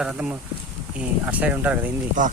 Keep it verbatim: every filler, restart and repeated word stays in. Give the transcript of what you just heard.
తర్వాత ఈ అటు సైడ్ ఉంటారు కదా హిందీ.